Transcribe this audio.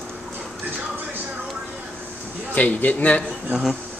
Okay, you getting that? Mm-hmm.